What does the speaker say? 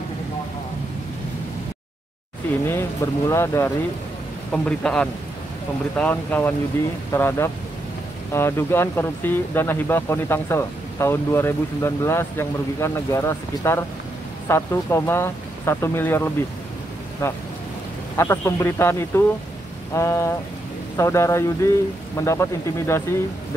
Ini bermula dari pemberitaan kawan Yudi terhadap dugaan korupsi dana hibah KONI Tangsel tahun 2019 yang merugikan negara sekitar 1,1 miliar lebih. Nah, atas pemberitaan itu, saudara Yudi mendapat intimidasi.